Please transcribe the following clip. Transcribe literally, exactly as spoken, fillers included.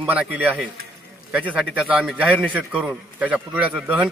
विटंबना केली आहे. त्याच्यासाठी त्याचा आम्ही जाहीर निषेध करून त्याच्या पुतळ्याचं दहन.